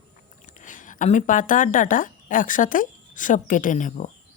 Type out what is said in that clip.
আমি পাতা আর ডাঁটা একসাথেই সব কেটে নেব।